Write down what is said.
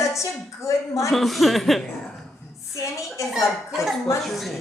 Such a good monkey. Sammy is a good monkey.